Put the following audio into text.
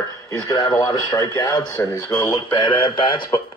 He's going to have a lot of strikeouts, and he's going to look bad at bats, but.